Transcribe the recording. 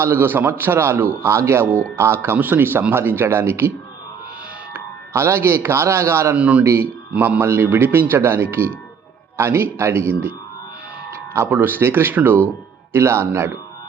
4 సంవత్సరాలు ఆగావు ఆ కంసుని సంహరించడానికి, అలాగే కారాగారం నుండి మమ్మల్ని విడిపించడానికి అని అడిగింది. అప్పుడు శ్రీకృష్ణుడు ఇలా అన్నాడు.